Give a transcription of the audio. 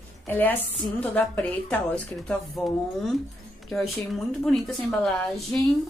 Ela é assim, toda preta, ó, escrito Avon, que eu achei muito bonita essa embalagem.